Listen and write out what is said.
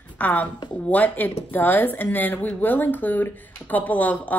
What it does, and then we will include a couple of